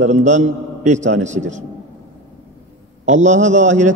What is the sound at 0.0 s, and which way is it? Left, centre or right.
A man's voice, right.